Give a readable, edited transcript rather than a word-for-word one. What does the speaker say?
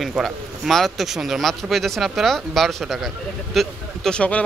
করা মারাত্মক সুন্দর, মাত্র পেয়ে যাচ্ছেন আপনারা 1200 টাকায়। তো সকলে।